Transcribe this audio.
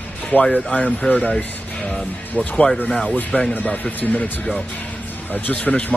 Quiet Iron Paradise. Well, it's quieter now. It was banging about 15 minutes ago. I just finished my